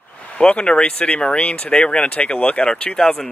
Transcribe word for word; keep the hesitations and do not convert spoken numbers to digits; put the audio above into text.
Welcome to Race City Marine. Today we're going to take a look at our two thousand.